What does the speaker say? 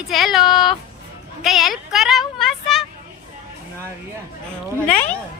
ચલો, કઈ હેલ્પ કરાવું માસા? નહીં.